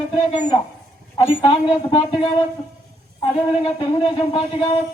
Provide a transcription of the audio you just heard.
వ్యతిరేకంగా అది కాంగ్రెస్ పార్టీ కావచ్చు, అదేవిధంగా తెలుగుదేశం పార్టీ కావచ్చు.